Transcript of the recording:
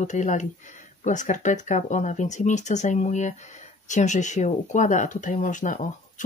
Tej lali była skarpetka, bo ona więcej miejsca zajmuje, ciężej się ją układa, a tutaj można o.